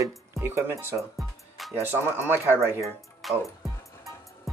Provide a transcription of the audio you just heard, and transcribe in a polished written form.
Equipment, so yeah, so I'm like hide right here. Oh.